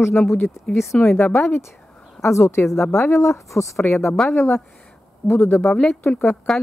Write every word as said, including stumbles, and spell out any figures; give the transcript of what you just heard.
Нужно будет весной добавить. Азот я добавила, фосфор я добавила. Буду добавлять только калий.